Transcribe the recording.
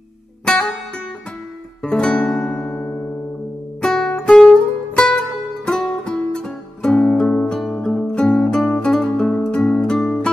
(no speech)